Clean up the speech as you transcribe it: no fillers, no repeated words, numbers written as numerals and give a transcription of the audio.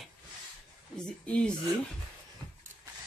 It's easy.